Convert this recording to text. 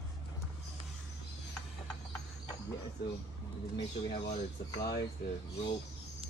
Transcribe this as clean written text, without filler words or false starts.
Yeah, so we just make sure we have all the supplies, the rope.